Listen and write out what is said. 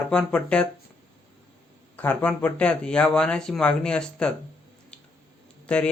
खारपान पट्ट्यात या वाहनाची मागणी असतात. तर.